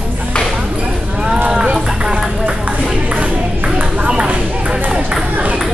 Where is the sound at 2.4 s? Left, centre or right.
Right.